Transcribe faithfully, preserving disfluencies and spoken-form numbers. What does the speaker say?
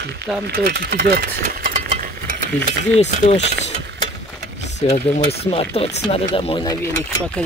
И там дождик идет. И здесь дождь. Все, думаю, сматываться надо домой на велике, пока.